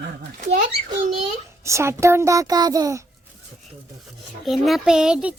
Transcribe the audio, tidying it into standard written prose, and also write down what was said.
Shirt ഉണ്ടാക്കാതെ എന്നാ പേടി.